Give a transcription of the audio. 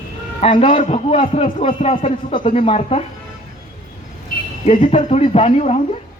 अंगावर भगवं वस्त्र असताना सुद्धा तुम्ही मारता, याची तर थोडी जाणीव राहू द्या.